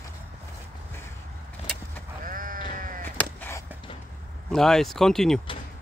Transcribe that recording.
Nice, continue.